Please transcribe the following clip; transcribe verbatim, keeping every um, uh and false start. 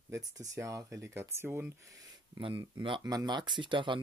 Letztes Jahr Relegation. Man, man mag sich daran